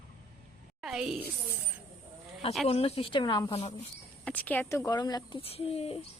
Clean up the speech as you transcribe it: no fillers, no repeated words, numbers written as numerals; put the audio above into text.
আজকে অন্য সিস্টেমের আম বানাবো। আজকে এত গরম লাগতেছে।